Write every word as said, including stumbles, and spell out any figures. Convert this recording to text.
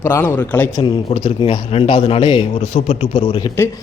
சூப்பரான ஒரு கலெக்ஷன் கொடுத்துருக்குங்க. ரெண்டாவது நாளே ஒரு சூப்பர் டூப்பர் ஒரு ஹிட்டு.